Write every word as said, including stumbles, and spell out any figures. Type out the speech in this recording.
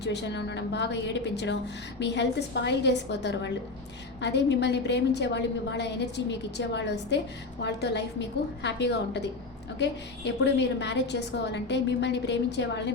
సిచ్యువేషన్లో ఉండడం, బాగా ఏడిపించడం, మీ హెల్త్ స్పాయిల్ చేసిపోతారు వాళ్ళు. అదే మిమ్మల్ని ప్రేమించే వాళ్ళు, మీ వాళ్ళ ఎనర్జీ మీకు ఇచ్చే వాళ్ళు వస్తే వాళ్ళతో లైఫ్ మీకు హ్యాపీగా ఉంటుంది. ఓకే, ఎప్పుడు మీరు మ్యారేజ్ చేసుకోవాలంటే మిమ్మల్ని ప్రేమించే వాళ్ళని.